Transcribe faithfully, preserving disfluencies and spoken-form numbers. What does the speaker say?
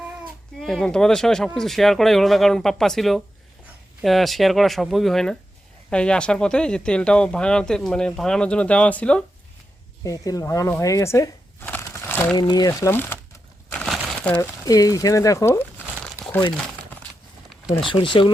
একদম তোমাদের সঙ্গে সব কিছু শেয়ার করাই হলো না, কারণ পাপ্পা ছিল, শেয়ার করা সম্ভবই হয় না। আর এই যে আসার পথে এই যে তেলটাও ভাঙাতে মানে ভাঙানোর জন্য দেওয়া ছিল, এই তেল ভাঙানো হয়ে গেছে, আমি নিয়ে আসলাম। আর এইখানে দেখো খৈল, মানে সরিষাগুলো।